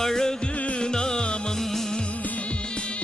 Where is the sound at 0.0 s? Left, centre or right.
Centre.